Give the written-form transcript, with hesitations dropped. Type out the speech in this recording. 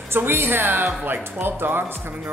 So we have like 12 dogs coming to